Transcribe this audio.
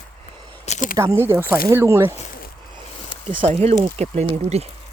ลูกดำนี่เดี๋ยวสอยให้ลุงเลย เดี๋ยวสอยให้ลุงเก็บเลยนี่ดูดิ